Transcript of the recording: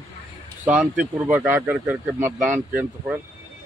शांतिपूर्वक आकर करके मतदान केंद्र पर।